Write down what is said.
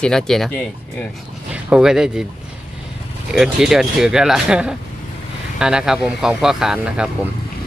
สิเนาะเจนะ เจเออ ผมก็ได้จิ เอินคิดเอินถือแล้วล่ะ นะครับผมของพ่อขานนะครับผม